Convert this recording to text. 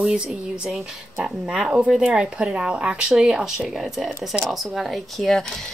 Always using that mat over there. I put it out. Actually, I'll show you guys it. This I also got at IKEA.